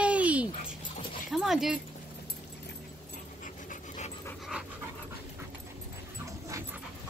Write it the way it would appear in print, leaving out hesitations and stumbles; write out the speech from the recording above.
Come on, dude.